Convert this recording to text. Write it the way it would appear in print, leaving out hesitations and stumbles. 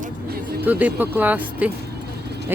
Туди покласти.